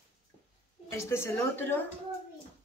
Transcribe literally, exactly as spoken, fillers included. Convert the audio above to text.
Este es el otro.